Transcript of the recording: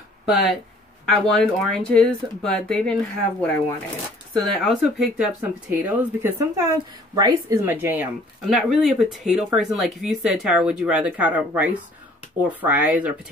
But I wanted oranges, but they didn't have what I wanted. So then I also picked up some potatoes because sometimes rice is my jam. I'm not really a potato person. Like if you said, Tara, would you rather cut out rice or fries or potatoes?